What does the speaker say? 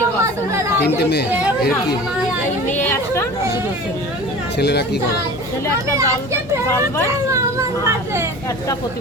তিনটে মেয়ে, এর কি? এই মেয়ে একটা, দুটো ছেলে। ছেলেরা কি করে? ছেলে একটা জাল বায়, আর একটা প্রতি।